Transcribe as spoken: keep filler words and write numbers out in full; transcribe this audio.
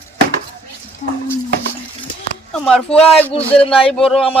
আমার ফুয়াই গুরুদের নাই বড় আমার।